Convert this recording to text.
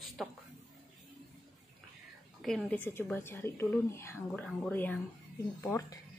Stok. Oke, nanti saya coba cari dulu nih anggur-anggur yang import.